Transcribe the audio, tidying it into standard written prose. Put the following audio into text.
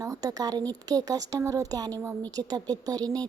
नव्हतं, कारण इतके कस्टमर होते आणि मम्मीची तब्येत बरी नाही.